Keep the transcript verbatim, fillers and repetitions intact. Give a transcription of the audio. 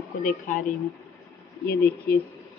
आपको दिखा रही हूँ। ये देखिए।